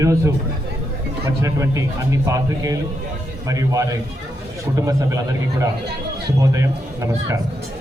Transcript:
ఈరోజు వచ్చినటువంటి అన్ని పాత్రికేయులు మరియు వారి కుటుంబ సభ్యులందరికీ కూడా శుభోదయం, నమస్కారం.